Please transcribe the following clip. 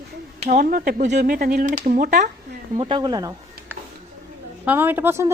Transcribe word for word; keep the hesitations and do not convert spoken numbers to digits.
হ্যাঁ, অন্য টাইপ, ওই যে মেয়েটা নিল না একটু মোটা, মোটাগুলো নাও। মামা, এটা পছন্দ।